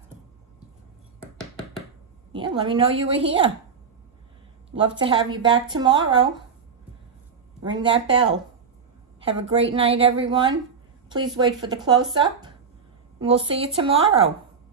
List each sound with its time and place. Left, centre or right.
1.2 s a sound: centre
2.3 s speech: centre
4.7 s speech: centre
7.6 s speech: centre